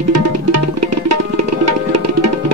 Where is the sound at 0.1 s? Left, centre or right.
Right.